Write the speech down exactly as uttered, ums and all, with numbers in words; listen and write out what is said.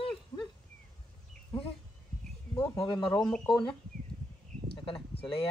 បូមកវាមករោមុខកូនណាកូនណាសូលី។